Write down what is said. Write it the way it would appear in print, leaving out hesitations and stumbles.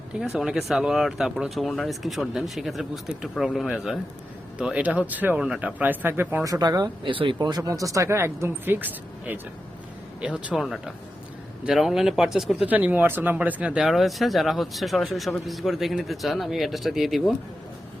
ঠিক আছে, অনেকে সালোয়ার তারপর হচ্ছে ওড়নার স্ক্রিনশট দেন, সেক্ষেত্রে বুঝতে একটু প্রবলেম হয়ে যায়। তো এটা হচ্ছে ওড়নাটা, প্রাইস থাকবে 1500 টাকা, সরি 1550 টাকা, একদম ফিক্সড। এই যে এ হচ্ছে ওড়নাটা। যারা অনলাইনে পারচেস করতে চান, imo WhatsApp number স্ক্রিনে দেওয়া রয়েছে। যারা হচ্ছে সরাসরি শপে ভিজিট করে দেখে নিতে চান, আমি অ্যাড্রেসটা দিয়ে দিব।